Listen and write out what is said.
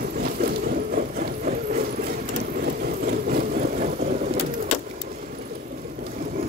(no speech)